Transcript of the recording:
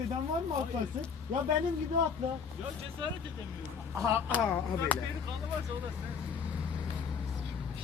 Eden var mı atlasın? Ya benim gibi atla. Ya cesaret edemiyorum. Aha, aha, aha böyle. Bir kanı varsa o da sensin.